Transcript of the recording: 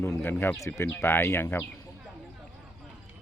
ลุ้นกันครับสิเป็นปลาอหย่างครับ